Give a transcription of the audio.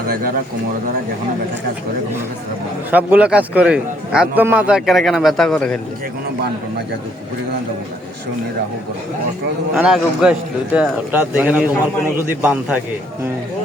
যারা কোমর দ্বারা যে কোনো ব্যথা কাজ করে, কোমর ব্যথা। সবগুলো কাজ করে। আর তো মাথা কেন কেন ব্যথা করে খালি। যে কোনো বান না জাদু কুকুরি কোনো দেবো না, শনি রাহু গ্রহ। আর আগে আসলো এটা। হঠাৎ এখানে তোমার কোনো যদি বান থাকে।